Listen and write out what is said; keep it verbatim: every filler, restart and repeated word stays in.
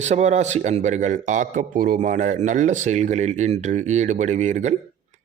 ரிஷபராசி அன்பர்கள் ஆக்கப்பூர்வமான நல்ல செயல்களில் இன்று ஈடுபடுவீர்கள்.